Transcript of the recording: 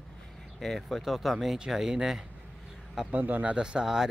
Foi totalmente aí, né, abandonada essa área.